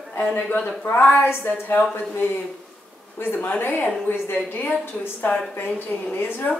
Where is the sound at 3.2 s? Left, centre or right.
Left.